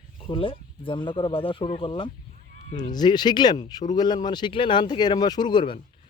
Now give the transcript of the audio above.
খুলে যেমন করে বাঁধা শুরু করলাম। শিখলেন, শুরু করলেন মানে শিখলেন, এখান থেকে এরকমভাবে শুরু করবেন।